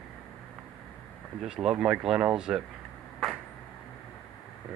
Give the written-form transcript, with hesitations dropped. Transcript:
I just love my Glenelg Zip.